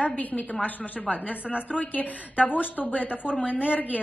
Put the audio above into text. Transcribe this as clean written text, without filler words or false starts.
Бихмит и Маши Машербат, для сонастройки того, чтобы эта форма энергии